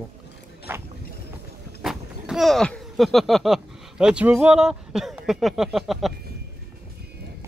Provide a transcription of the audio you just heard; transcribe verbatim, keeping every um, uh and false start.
Ah, tu me vois là?